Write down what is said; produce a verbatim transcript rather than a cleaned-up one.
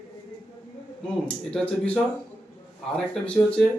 হুম, এটা হচ্ছে বিষয়। আর একটা বিষয় হচ্ছে।